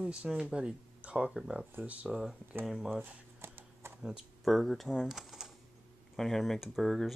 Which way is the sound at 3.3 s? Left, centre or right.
Right.